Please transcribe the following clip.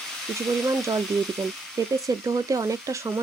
কিছু পরিমাণ জল দিয়ে দিবেন। পেঁপে সেদ্ধ হতে অনেকটা সময়।